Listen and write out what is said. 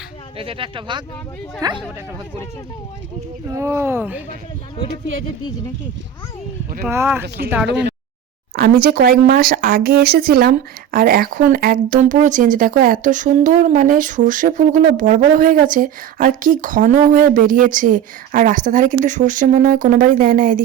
এটা একটা ভাগ, হ্যাঁ, ওটা একটা ভাগ করেছি। ও ওটা পেঁয়াজের বীজ নাকি? বাহ, কি দারুণ। আমি যে কয়েক মাস আগে এসেছিলাম আর এখন একদম পুরো চেঞ্জ। দেখো এত সুন্দর মানে সর্ষে ফুলগুলো বড় বড় হয়ে গেছে আর কি ঘন হয়ে বেরিয়েছে। আর রাস্তা ধারে কিন্তু সর্ষে মনে হয় কোনোবারই দেয় না এদিকে।